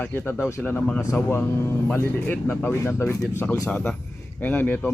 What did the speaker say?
Nakita daw sila ng mga sawang maliliit na tawid ng tawid dito sa kalsada. Kaya ngayon, ito.